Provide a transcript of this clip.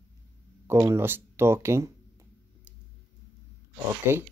Con los tokens. Ok.